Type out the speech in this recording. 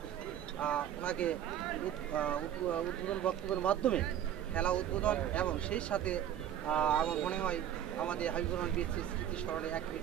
ওনাকে উদ্বোধন বক্তব্যের মাধ্যমে খেলা উদ্বোধন এবং সেই সাথে আমার মনে হয় আমাদের হাবিবুর রহমান বিএসসি স্মৃতি স্মরণে 1 মিনিট।